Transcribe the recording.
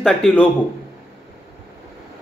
30 లోపు.